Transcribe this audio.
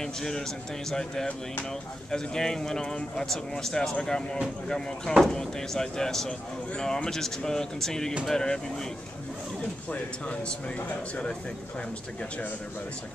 Jitters and things like that. But you know, as the game went on, I took more steps. I got more comfortable and things like that. So, you know, I'm gonna just continue to get better every week. You didn't play a ton. Smitty said, I think the plan was to get you out of there by the second.